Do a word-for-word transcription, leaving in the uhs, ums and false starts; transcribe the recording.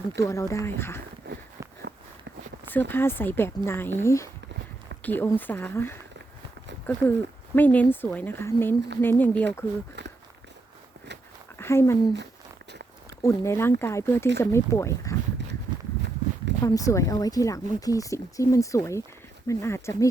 ตัวเราได้ค่ะ เสื้อผ้าใส่แบบไหน กี่องศา ก็คือไม่เน้นสวยนะคะ เน้นเน้นอย่างเดียวคือ ให้มันอุ่นในร่างกายเพื่อที่จะไม่ป่วยค่ะ ความสวยเอาไว้ทีหลังบางทีสิ่งที่มันสวย มันอาจจะไม่